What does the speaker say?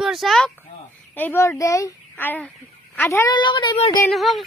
চাওক, এইবোৰ দেই আধাৰৰ লগত এইবোৰ দেই নহওক।